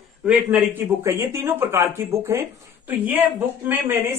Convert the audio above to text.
Veterinary की book है। ये तीनों प्रकार की बुक है। तो ये बुक में मैंने